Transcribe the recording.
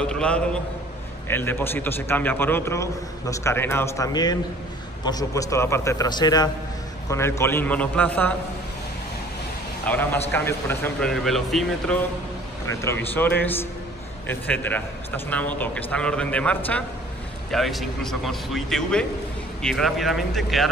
Otro lado, el depósito se cambia por otro, los carenados también, por supuesto la parte trasera con el colín monoplaza. Habrá más cambios, por ejemplo, en el velocímetro, retrovisores, etcétera. Esta es una moto que está en orden de marcha, ya veis, incluso con su ITV, y rápidamente